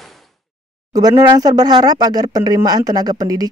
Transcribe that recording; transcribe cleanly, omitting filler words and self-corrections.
Gubernur Ansar berharap agar penerimaan tenaga pendidik